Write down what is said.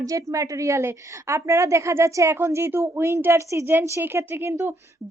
Georgette ম্যাটেরিয়ালে। আপনারা দেখা যাচ্ছে এখন যেহেতু উইন্টার সিজন, সেই ক্ষেত্রে কিন্তু।